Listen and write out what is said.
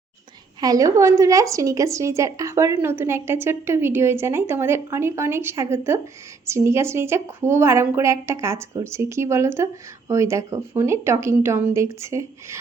Hello বন্ধুরা, শ্রীনিকা শ্রীনিজার আবারও নতুন একটা ছোট্ট ভিডিও জানাই তোমাদের অনেক অনেক স্বাগত। শ্রীনিকা শ্রীনিজা খুব আরাম করে একটা কাজ করছে, কি বলো তো? ওই দেখো ফোনে টকিং টম দেখছে।